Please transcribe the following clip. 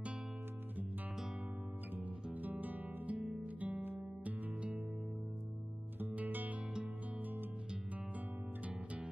(no speech)